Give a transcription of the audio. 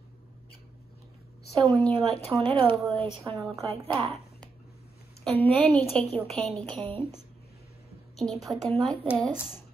So when you like turn it over, it's gonna look like that. And then you take your candy canes and you put them like this.